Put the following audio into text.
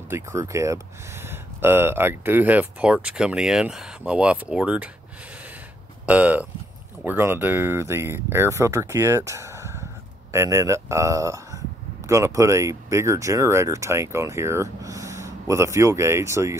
The Crew Cab. I do have parts coming in. My wife ordered. We're going to do the air filter kit, and then going to put a bigger generator tank on here with a fuel gauge so you